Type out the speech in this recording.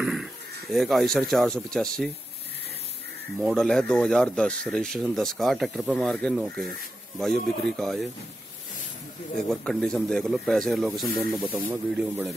एक Eicher 485 model है 2010, registration 10 का, ट्रैक्टर पर मार के 9 के। भाइयों बिक्री का है, एक बार कंडीशन देख लो, पैसे लोकेशन दोनों बताऊंगा, वीडियो में बने।